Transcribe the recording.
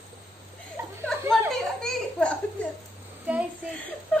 कैसे?